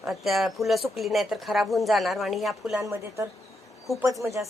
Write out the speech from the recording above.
त्या फुलं सुकली नाही तर खराब होऊन जाणार. आणि ह्या फुलांमध्ये तर खूपच म्हणजे.